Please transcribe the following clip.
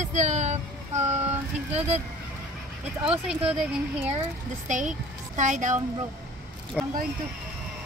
Is the included. It's also included in here the stake, tie down rope. I'm going to.